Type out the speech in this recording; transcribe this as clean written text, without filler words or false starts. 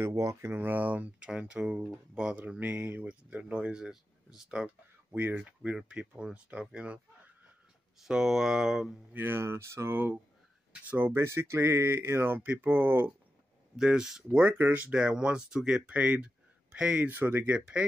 Walking around trying to bother me with their noises and stuff. Weird, weird people and stuff, you know. So yeah, so basically, you know, people, there's workers that wants to get paid, so they get paid.